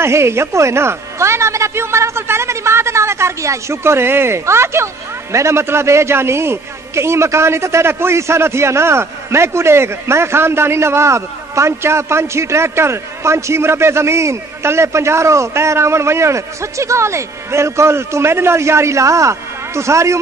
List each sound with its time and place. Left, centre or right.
0.0 s a man's voice: right